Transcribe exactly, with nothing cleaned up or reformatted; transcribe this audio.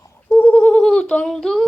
Uuu, dondu.